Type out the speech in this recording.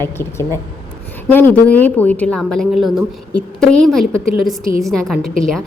ഉണ്ടാക്കിയിരിക്കുന്നത്. ഞാൻ ഇതുവരെ പോയിട്ടുള്ള അമ്പലങ്ങളിലൊന്നും ഇത്രയും വലിപ്പത്തിലുള്ളൊരു സ്റ്റേജ് ഞാൻ കണ്ടിട്ടില്ല.